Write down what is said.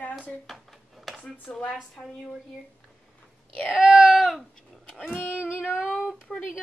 Bowser, since the last time you were here? Yeah, I mean, you know, pretty good.